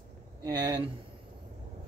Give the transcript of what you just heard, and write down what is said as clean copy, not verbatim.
And